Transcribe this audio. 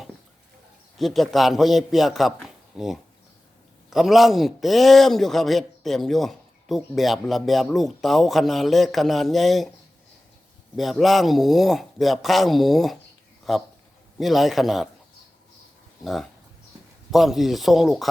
กิจการพ่อใหญ่เปียกครับ นี่ กำลังเต็มอยู่ครับเฮ็ดเต็มอยู่ ทุกแบบละแบบลูกเต๋าขนาดเล็กขนาดใหญ่ แบบล่างหมู แบบข้างหมูครับ มีหลายขนาด นะ พร้อมที่ส่งลูกค้า